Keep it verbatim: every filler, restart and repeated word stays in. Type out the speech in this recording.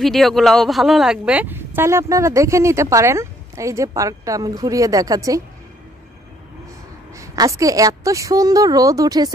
ভিডিওগুলোও ভালো লাগবে, চাইলে আপনারা দেখে নিতে পারেন। এই যে পার্কটা আমি ঘুরিয়ে দেখাচ্ছি। আজকে এত সুন্দর রোদ উঠেছে।